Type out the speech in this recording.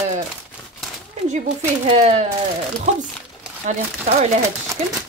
كنجيبو فيه الخبز، غادي نقطعوه على هذا الشكل.